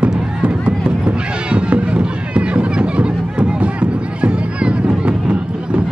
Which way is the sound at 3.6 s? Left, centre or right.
Right.